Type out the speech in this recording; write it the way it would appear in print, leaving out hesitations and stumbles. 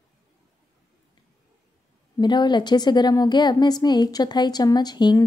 मेरा ऑयल अच्छे से गर्म हो गया। अब मैं इसमें 1/4 चम्मच हींग।